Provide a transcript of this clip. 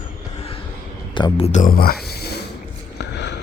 Ta budowa.